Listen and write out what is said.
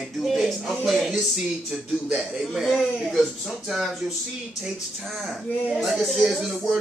Do this. I'm planting this seed to do that. Amen. Yeah. Because sometimes your seed takes time. Yeah. Like it says in the word.